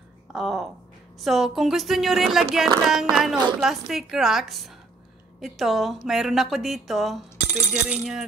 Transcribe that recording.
Oh. So, kung gusto nyo rin lagyan ng plastic racks, ito, mayroon ako dito. Pwede rin nyo.